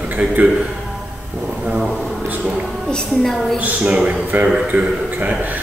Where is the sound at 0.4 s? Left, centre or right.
Right.